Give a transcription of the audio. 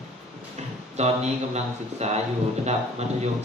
ตอนนี้กำลังศึกษาอยู่ระดับมัธยม